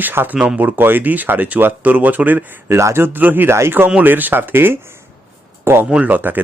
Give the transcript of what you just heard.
7 নম্বর কয়েদি 74.5 বছরের রাজদ্রোহী রাইকমলের সাথে কমললতাকে।